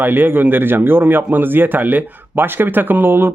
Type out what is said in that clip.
Göndereceğim. Yorum yapmanız yeterli. Başka bir takımla olur.